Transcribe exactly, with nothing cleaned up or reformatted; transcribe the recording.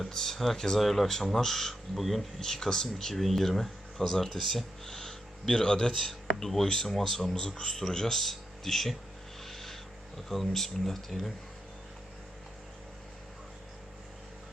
Evet, herkese hayırlı akşamlar. Bugün iki Kasım iki bin yirmi Pazartesi. Bir adet Duboisi Masva'mızı kusturacağız. Dişi. Bakalım, bismillah diyelim.